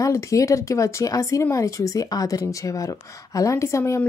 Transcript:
థియేటర్కి వచ్చి ఆ సినిమాని చూసి ఆదరించేవారు. అలాంటి సమయంలో.